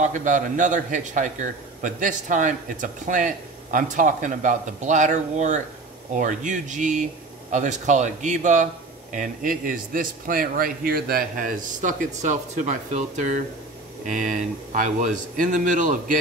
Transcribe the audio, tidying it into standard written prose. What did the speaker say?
Talk about another hitchhiker, but this time it's a plant. I'm talking about the bladderwort, or UG, others call it Giba, and it is this plant right here that has stuck itself to my filter, and I was in the middle of